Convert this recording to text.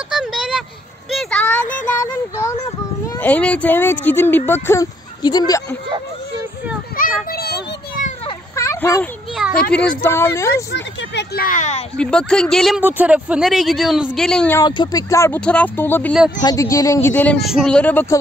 Böyle biz ailelerin sonra bulunuyor. Evet, gidin bir bakın. Gidin bir... Ben buraya gidiyorum. Parka gidiyorum. Hepiniz dağılıyorsunuz. Kaçmadı köpekler. Bir bakın, gelin bu tarafı. Nereye gidiyorsunuz? Gelin ya, köpekler bu tarafta olabilir. Hadi gelin gidelim şuralara bakalım.